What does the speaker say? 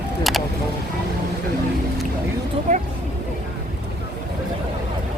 YouTuber?